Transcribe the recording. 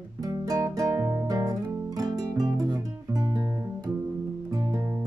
(no speech)